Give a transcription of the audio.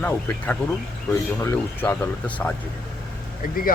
না, উপেক্ষা করুন, প্রয়োজন হলে উচ্চ আদালতে সাহায্য নিন। একদিকে।